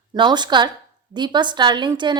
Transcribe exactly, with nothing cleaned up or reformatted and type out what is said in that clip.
নমস্কার, Dipa Sterling channel.